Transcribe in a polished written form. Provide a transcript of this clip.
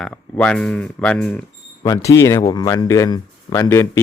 วันที่นะครับผมวันเดือนปี